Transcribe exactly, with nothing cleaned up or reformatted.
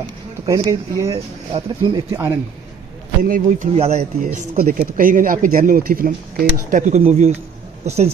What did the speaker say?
तो कहीं ना कहीं ये आती है फिल्म एक थी आनंद, कहीं ना कहीं वही फिल्म याद आ जाती है इसको देख के। तो कहीं ना कहीं आपके जहन में वो थी फिल्म कि उस टाइप की कोई मूवी उससे।